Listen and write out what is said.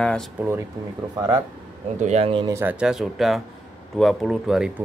10.000 mikrofarad. Untuk yang ini saja sudah 22.000